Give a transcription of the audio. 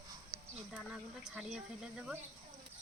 এই দানাগুলো ছাড়িয়ে ফেলে দেব।